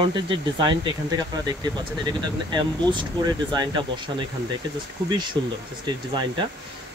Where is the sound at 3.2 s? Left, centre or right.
Centre.